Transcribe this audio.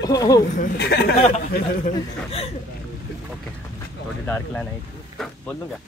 Okay, थोड़ी dark line है, बोल दूँ क्या?